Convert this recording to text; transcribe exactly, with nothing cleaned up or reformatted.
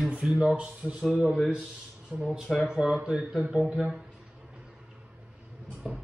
Det er jo fint nok til at sidde og læse sådan nogle treogfyrre, det er ikke den bunke her.